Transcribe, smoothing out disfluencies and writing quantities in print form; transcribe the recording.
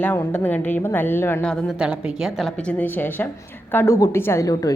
ഉണ്ടെന്ന് കണ്ടു കഴിയുമ്പോൾ നല്ലവണ്ണം അതൊന്ന് തിളപ്പിക്കുക. തിളപ്പിച്ചതിന് ശേഷം കടുക് പൊട്ടിച്ച് അതിലോട്ട്.